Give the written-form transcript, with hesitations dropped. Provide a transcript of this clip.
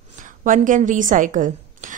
One can recycle.